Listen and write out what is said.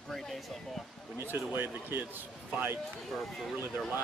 Great day so far. When you see the way the kids fight for really their lives.